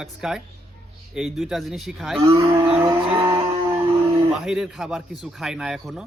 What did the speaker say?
খায়, এই দুইটা জিনিসই খায়। আর হচ্ছে বাহিরের খাবার কিছু খায় না এখনো।